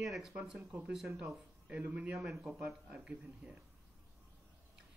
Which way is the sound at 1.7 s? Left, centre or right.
Centre.